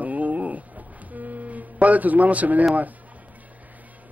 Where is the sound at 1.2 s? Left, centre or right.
Right.